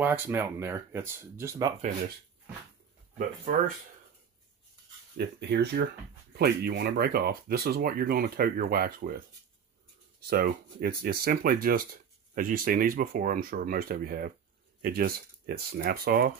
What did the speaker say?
Wax melting there. It's just about finished. But first, here's your plate you want to break off. This is what you're going to coat your wax with. So it's simply just, as you've seen these before, I'm sure most of you have, it snaps off.